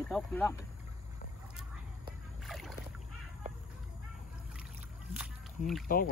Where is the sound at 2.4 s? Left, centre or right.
Centre.